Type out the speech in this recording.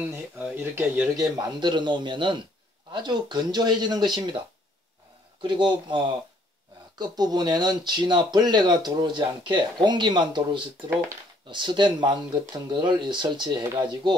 이렇게 여러 개 만들어 놓으면은 아주 건조해지는 것입니다. 그리고 끝부분에는 쥐나 벌레가 들어오지 않게 공기만 들어올 수 있도록 스텐만 같은 거를 설치해 가지고.